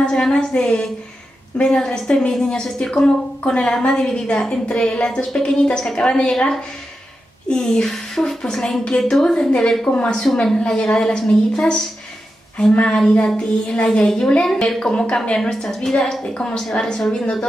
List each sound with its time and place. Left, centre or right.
0.0 s a woman's voice: centre